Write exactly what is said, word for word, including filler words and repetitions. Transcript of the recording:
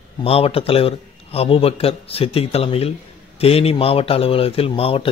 மாவட்ட தலைவர் அபுபக்கர் சித்திக் தலைமையில் தேனி மாவட்ட அலுவலகத்தில் மாவட்ட.